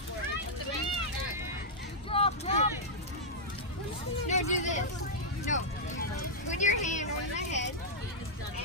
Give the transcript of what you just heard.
No, do this. No. Put your hand on the head.